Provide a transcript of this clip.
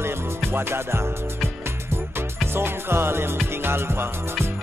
Him Wadada. Some call him King Alpha.